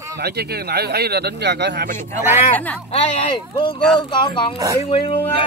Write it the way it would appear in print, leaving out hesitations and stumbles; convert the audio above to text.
Nãy cái nãy thấy là đến ra cỡ 20-30. Ê, cô con còn y nguyên luôn á.